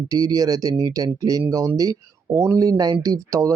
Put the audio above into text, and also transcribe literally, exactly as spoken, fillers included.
Interior అయితే neat and క్లీన్గా ఉంది. Only ninety thousand.